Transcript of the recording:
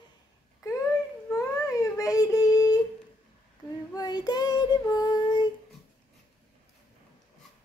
Good boy, Bailey. Good boy, Daddy boy.